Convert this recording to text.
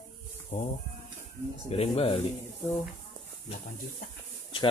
Oh, kirain Bali. Itu 8 juta.